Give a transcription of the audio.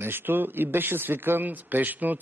Нещо и беше свикан спешно.